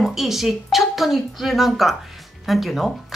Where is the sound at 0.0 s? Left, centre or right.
Centre.